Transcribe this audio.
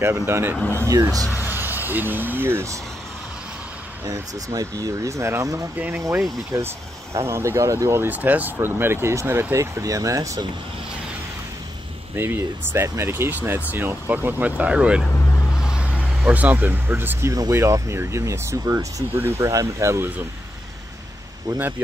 I haven't done it in years. In years. And this might be the reason that I'm not gaining weight, because, I don't know, they got to do all these tests for the medication that I take for the MS, and maybe it's that medication that's, you know, fucking with my thyroid or something, or just keeping the weight off me, or giving me a super, super duper high metabolism. Wouldn't that be